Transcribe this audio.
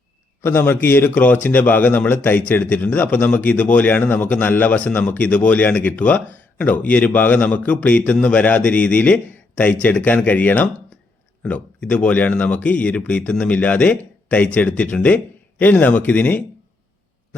അപ്പോൾ നമുക്ക് ഈ ഒരു ക്രോച്ചിന്റെ ഭാഗം നമ്മൾ തയ്ച്ചെടുത്തിട്ടുണ്ട്. അപ്പോൾ നമുക്ക് ഇതുപോലെയാണ്, നമുക്ക് നല്ല വശം നമുക്ക് ഇതുപോലെയാണ് കിട്ടുക. കണ്ടോ, ഈ ഒരു ഭാഗം നമുക്ക് പ്ലീറ്റൊന്നും വരാത്ത രീതിയിൽ തയ്ച്ചെടുക്കാൻ കഴിയണം. കണ്ടോ, ഇതുപോലെയാണ് നമുക്ക് ഈ ഒരു പ്ലീറ്റൊന്നുമില്ലാതെ തയ്ച്ചെടുത്തിട്ടുണ്ട്. ഇനി നമുക്കിതിന്